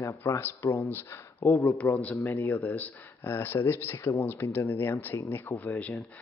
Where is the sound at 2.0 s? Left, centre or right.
Left.